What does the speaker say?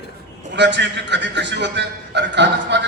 कुणाची युती कधी कशी होते. आणि कालच माझ्या.